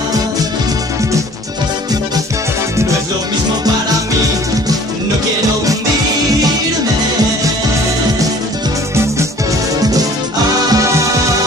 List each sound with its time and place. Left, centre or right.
10.7 s music: right